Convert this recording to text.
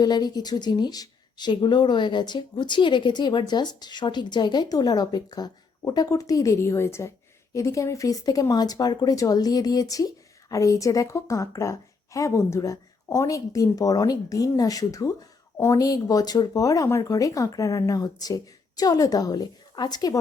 Jewellery কিছু জিনিস, সেগুলোও রয়ে গেছে, গুছিয়ে রেখেছি, এবার জাস্ট সঠিক জায়গায় তোলার অপেক্ষা, ওটা করতেই দেরি হয়ে যায়। এদিকে আমি ফ্রিজ থেকে মাছ বার করে জল দিয়ে দিয়েছি। আর এই যে দেখো কাঁকড়া। হ্যাঁ বন্ধুরা, অনেক দিন পর, অনেক দিন না শুধু, অনেক বছর পর আমার ঘরে কাঁকড়া রান্না হচ্ছে। চলো তাহলে আজকে।